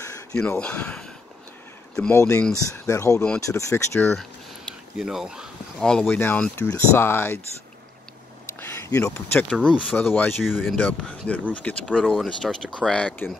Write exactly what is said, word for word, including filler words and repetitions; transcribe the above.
You know, the moldings that hold on to the fixture, you know, all the way down through the sides. You know, protect the roof. Otherwise you end up, the roof gets brittle and it starts to crack and